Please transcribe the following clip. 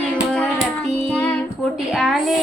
वरती पोटी आले.